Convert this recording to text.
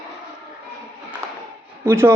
પૂછો.